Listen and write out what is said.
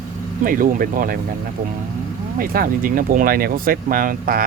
ไม่รู้มันเป็นเพราะอะไรเหมือนกันนะผมไม่ทราบจริงๆนะพวงมาลัยเนี่ยเขาเซ็ตมาตา